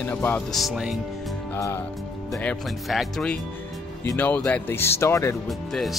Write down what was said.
About the Sling, the airplane factory, you know that they started with this.